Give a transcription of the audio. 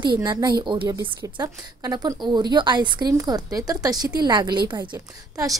येणार नाही ओरिओ बिस्किटचा, कारण आपण Oreo ice cream करतोय तर तशी ती लागली पाहिजे. तर अशा.